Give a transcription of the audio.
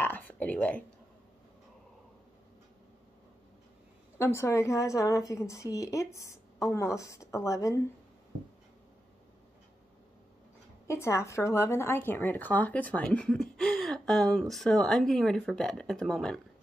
Half, anyway. I'm sorry guys, I don't know if you can see, it's almost 11. It's after 11. I can't read a clock, it's fine. So I'm getting ready for bed at the moment.